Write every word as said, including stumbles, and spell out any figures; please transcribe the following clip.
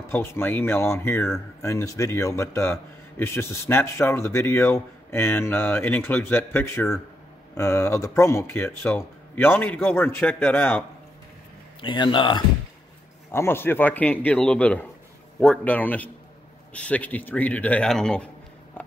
Post my email on here in this video, but uh, it's just a snapshot of the video, and uh, it includes that picture uh, of the promo kit. So y'all need to go over and check that out. And uh, I'm gonna see if I can't get a little bit of work done on this sixty-three today. I don't know.